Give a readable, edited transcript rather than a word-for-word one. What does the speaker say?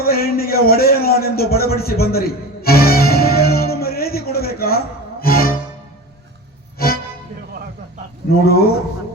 ಹೆಣ್ಣಿಗೆ ಒಡೆಯ ನಾನೆಂದು ಬಡಬಡಿಸಿ ಬಂದರಿ. ನಿಮಗೆ ನಾನು ಮರ್ಯಾದೆ ಕೊಡಬೇಕಾ? ನೋಡು.